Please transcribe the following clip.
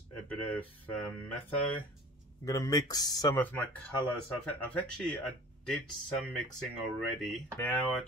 A bit of metho. I'm going to mix some of my colors. I did some mixing already. Now I